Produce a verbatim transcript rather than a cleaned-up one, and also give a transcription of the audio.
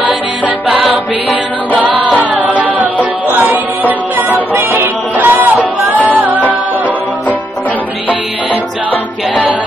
Whining about being alone. Whining about being alone. For me, it don't get.